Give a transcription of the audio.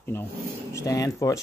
stand for it.